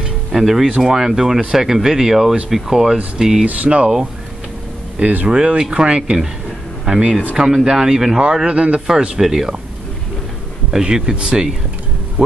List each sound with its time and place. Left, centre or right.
0.3 s speech: centre
3.6 s speech: right
5.2 s speech: right
8.2 s speech: right
10.7 s speech: centre